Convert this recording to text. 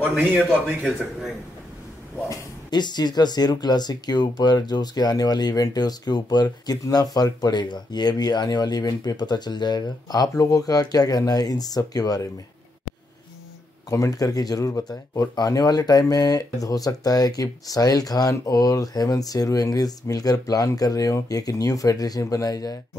और नहीं है तो आप नहीं खेल सकते। नहीं। इस चीज़ का शेरू क्लासिक के ऊपर जो उसके आने वाले इवेंट है उसके ऊपर कितना फर्क पड़ेगा, ये अभी आने वाले इवेंट पे पता चल जाएगा। आप लोगों का क्या कहना है इन सब के बारे में, कमेंट करके जरूर बताएं। और आने वाले टाइम में हो सकता है कि साहिल खान और हेमंत शेरू एंग्रिस मिलकर प्लान कर रहे हो एक न्यू फेडरेशन बनाई जाए।